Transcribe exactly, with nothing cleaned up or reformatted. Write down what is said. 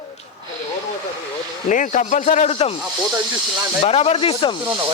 నేను కంపల్సరీ అడుగుతాం, బరాబర్ తీస్తాం.